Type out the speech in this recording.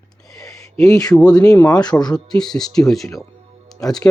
এই শুভ দিনেই মা সরস্বতীর সৃষ্টি হয়েছিল। আজকে।